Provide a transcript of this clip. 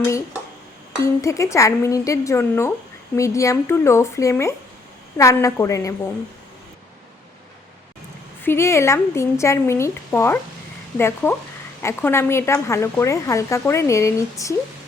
আমি 3 থেকে 4 মিনিটের জন্য medium to low ফ্লেমে রান্না করে নেব। ফিরে এলাম 3-4 মিনিট পর। দেখো, এখন আমি এটা ভালো করে হালকা করে নেড়ে নিচ্ছি।